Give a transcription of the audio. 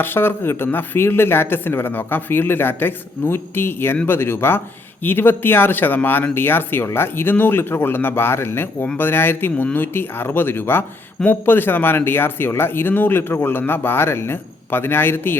കർഷകർക്ക് കിട്ടുന്ന ഫീൽഡ് ലാറ്റക്സിന്റെ വില നോക്കാം. ഫീൽഡ് ലാറ്റക്സ് 180 രൂപ. 26% DRC ഉള്ള 200 ലിറ്റർ കൊള്ളുന്ന ബാരലിന് 9,360 രൂപ. 30% DRC ഉള്ള 200 ലിറ്റർ കൊള്ളുന്ന ബാരലിന് 10,000.